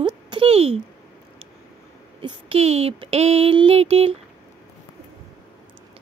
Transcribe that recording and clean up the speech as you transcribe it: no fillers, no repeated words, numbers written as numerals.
3. Skip a little.